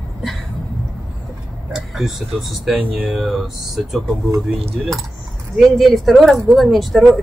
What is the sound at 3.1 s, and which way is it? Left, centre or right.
A woman's voice, centre.